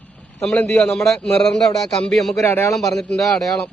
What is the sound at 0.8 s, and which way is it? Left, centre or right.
Speech, centre.